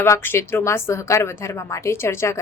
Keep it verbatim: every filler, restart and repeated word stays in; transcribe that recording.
નવા ક્ષેત્રોમાં સહકાર વધારવા માટે ચર્ચા.